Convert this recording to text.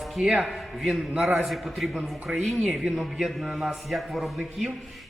Він наразі потрібен в Україні. Він об'єднує нас як виробників.